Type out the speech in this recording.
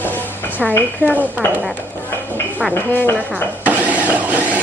ใช้เครื่องปั่นแบบ ปั่นแห้งนะคะ